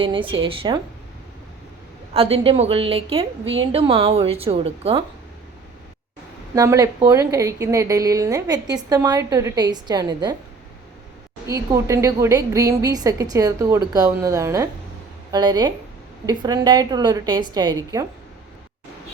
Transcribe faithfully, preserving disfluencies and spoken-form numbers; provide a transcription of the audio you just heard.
ശേഷം അതിന്റെ മുകളിലേക്ക് വീണ്ടും മാവ് ഒഴിച്ചു കൊടുക്കുക. നമ്മളെപ്പോഴും കഴിക്കുന്ന ഇഡലിയിൽ നിന്ന് വ്യത്യസ്തമായിട്ടൊരു ടേസ്റ്റാണിത്. ഈ കൂട്ടിന്റെ കൂടെ ഗ്രീൻ പീസൊക്കെ ചേർത്ത് കൊടുക്കാവുന്നതാണ്. വളരെ ഡിഫറെന്റായിട്ടുള്ളൊരു ടേസ്റ്റ് ആയിരിക്കും.